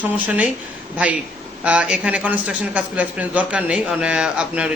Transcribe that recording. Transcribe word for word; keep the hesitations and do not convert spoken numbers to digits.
সমস্যা নেই ভাই। আহ, এখানে কনস্ট্রাকশনের কাজ করলে এক্সপিরিয়েন্স দরকার নেই, মানে আপনার।